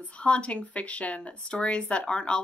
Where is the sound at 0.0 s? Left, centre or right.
Centre.